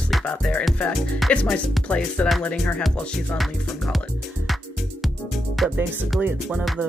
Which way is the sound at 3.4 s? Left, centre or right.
Centre.